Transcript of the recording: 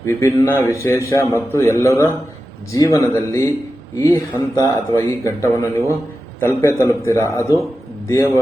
ವಿಭಿನ್ನ, ವಿಶೇಷ ಮತ್ತು ಎಲ್ಲರ ಜೀವನದಲ್ಲಿ ಈ ಹಂತ ಅಥವಾ ಈ ಘಟ್ಟವನ್ನು ನೀವು ತಲುಪೇ ತಲುಪ್ತೀರಾ. ಅದು ದೇವ.